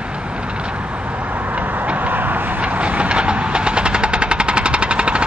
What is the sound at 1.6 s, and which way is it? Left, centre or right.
Tick-tock, right.